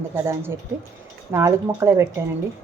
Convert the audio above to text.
కదా అని చెప్పి 4 ముక్కలే పెట్టానండి.